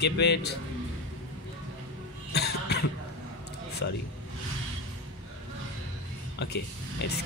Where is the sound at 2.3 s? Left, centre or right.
Left.